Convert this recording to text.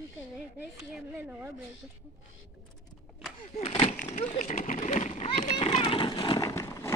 कर रहे हैं गाइस, ये हमने नवा ब्रेक।